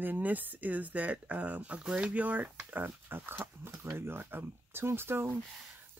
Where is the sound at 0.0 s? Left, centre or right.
Right.